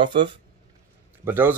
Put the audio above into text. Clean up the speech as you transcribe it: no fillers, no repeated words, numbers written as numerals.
Off of. But those